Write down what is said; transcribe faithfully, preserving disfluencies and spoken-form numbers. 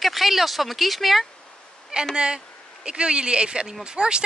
Ik heb geen last van mijn kies meer. En uh, ik wil jullie even aan iemand voorstellen.